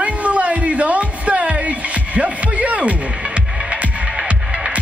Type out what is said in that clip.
Bring the ladies on stage just for you.